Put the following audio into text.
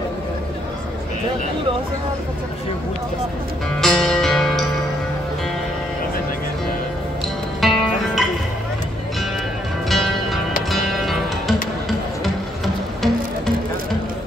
(no speech)